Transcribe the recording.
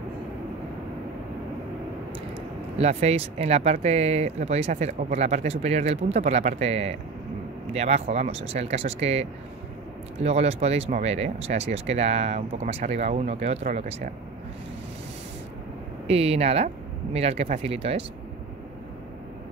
Lo hacéis en la parte, lo podéis hacer o por la parte superior del punto o por la parte de abajo, vamos. O sea, el caso es que luego los podéis mover, ¿eh? O sea, si os queda un poco más arriba uno que otro, lo que sea. Y nada, mirad qué facilito es.